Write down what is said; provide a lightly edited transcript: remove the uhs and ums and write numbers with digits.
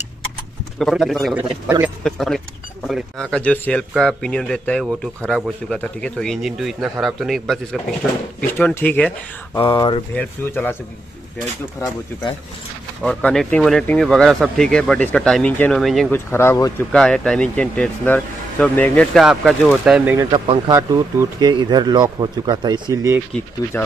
यहाँ का जो सेल्फ का पिनियन रहता है वो तो ख़राब हो चुका था, ठीक है। तो इंजन तो इतना ख़राब तो नहीं, बस इसका पिस्टन ठीक है और वेल्व तो ख़राब हो चुका है और कनेक्टिंग वनेक्टिंग भी वगैरह सब ठीक है, बट इसका टाइमिंग चेन वाइमिंग चेन कुछ ख़राब हो चुका है। टाइमिंग चेन टेंशनर, तो मैग्नेट का आपका जो होता है मैग्नेट का पंखा टूट के इधर लॉक हो चुका था, इसीलिए किक टू जाम।